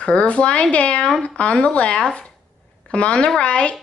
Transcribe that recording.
Curve line down on the left, come on the right.